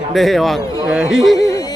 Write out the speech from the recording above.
ได้ออกเอ้ย